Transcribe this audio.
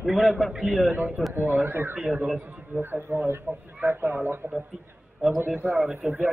Et voilà parti donc pour ce prix de la société d'entraînement Francis Fafard, alors qu'on a pris un bon départ avec.